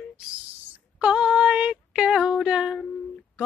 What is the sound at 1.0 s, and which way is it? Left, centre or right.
Female singing, centre.